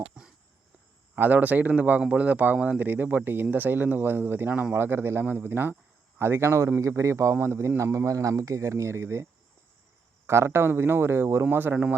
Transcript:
அதோட சைடு இருந்து பார்க்கும்பொழுது பார்க்கும்போது தான் தெரியுது. பட் இந்த சைட்லேருந்து வந்து பார்த்திங்கன்னா நம்ம வளர்க்குறது எல்லாமே வந்து பார்த்திங்கன்னா அதுக்கான ஒரு மிகப்பெரிய பாவமாக வந்து பார்த்திங்கன்னா நம்ம மேலே நமக்கே கருணையாக இருக்குது. கரெக்டாக வந்து பார்த்திங்கன்னா ஒரு மாதம் 2 மாதம்.